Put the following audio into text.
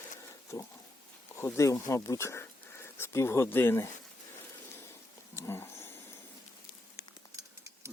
То ходив, мабуть, з півгодини.